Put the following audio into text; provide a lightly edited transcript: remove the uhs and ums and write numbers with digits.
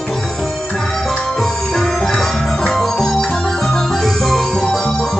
(no speech)